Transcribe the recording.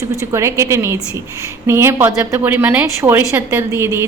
কুচি করে কেটে নিয়েছি। নিয়ে পর্যাপ্ত পরিমাণে সরিষার তেল দিয়ে দিয়েছি।